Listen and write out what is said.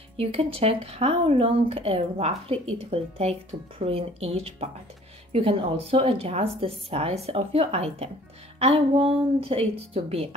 You can check how long roughly it will take to print each part. You can also adjust the size of your item. I want it to be